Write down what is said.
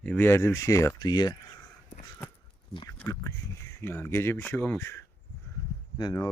Bir yerde bir şey yaptı ya. Yani gece bir şey olmuş. Ne?